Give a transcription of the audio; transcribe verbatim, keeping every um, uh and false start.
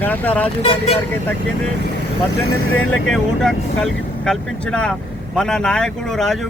ఘనత రాజీవ్ గాంధీ గారికి దక్కింది. పద్దెనిమిది ఏళ్ళకే ఓటు హక్కు కలిగి కల్పించిన మన నాయకుడు రాజీవ్.